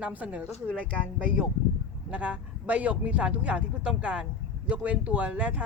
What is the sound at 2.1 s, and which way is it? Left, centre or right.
Speech, centre.